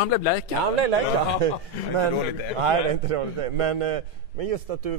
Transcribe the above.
Han blev läkare. Ja, han blev läkare. Det är inte dåligt det. Nej, det är inte dåligt det. Men just att du